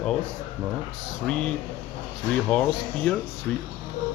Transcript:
Aus. Ne? Three Horse Beer. Three.